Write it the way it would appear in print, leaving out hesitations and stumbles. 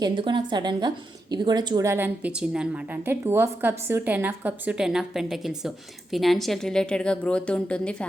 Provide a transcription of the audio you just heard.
ఎందుకో నాకు సడన్గా ఇవి కూడా చూడాలనిపించింది అనమాట. అంటే 2 of cups, 10 of cups, 10 of pentacles, financial రిలేటెడ్గా గ్రోత్ ఉంటుంది.